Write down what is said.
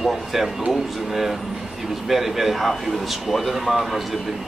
Long-term goals, and he was very, very happy with the squad of the Mariners. They've been